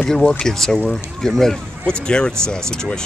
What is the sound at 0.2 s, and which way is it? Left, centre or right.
Speech, left.